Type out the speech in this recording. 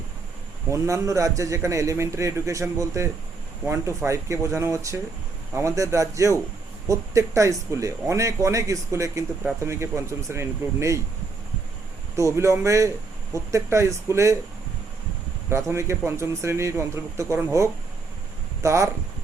অন্যান্য রাজ্যে যেখানে এলিমেন্টারি এডুকেশন বলতে 1 টু 5কে বোঝানো হচ্ছে, আমাদের রাজ্যেও প্রত্যেকটা স্কুলে, অনেক অনেক স্কুলে কিন্তু প্রাথমিকে পঞ্চম শ্রেণী ইনক্লুড নেই। তো অবিলম্বে প্রত্যেকটা স্কুলে প্রাথমিকে পঞ্চম শ্রেণীর অন্তর্ভুক্তকরণ হোক। তার।